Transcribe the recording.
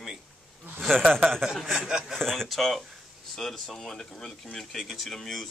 Me. You want to talk, so to someone that can really communicate, get you the music.